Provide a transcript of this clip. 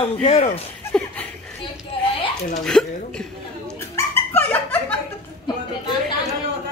Agujero. El agujero.